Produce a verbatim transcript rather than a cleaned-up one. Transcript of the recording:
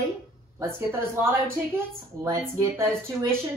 Let's get those lotto tickets. Let's get those tuition.